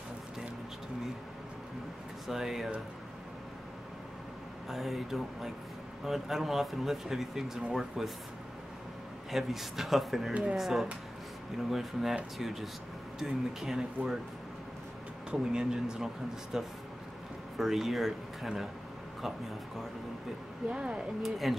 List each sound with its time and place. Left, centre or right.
2.2 s speech: centre
4.6 s speech: centre
9.3 s speech: centre
15.3 s speech: centre
20.7 s speech: centre
21.2 s speech: centre